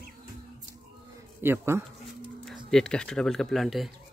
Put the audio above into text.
ये आपका red castor oil का प्लांट है।